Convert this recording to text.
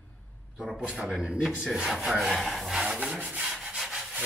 Τώρα πώς τα λένε, μίξες αυτά εδώ θα βγάλουμε.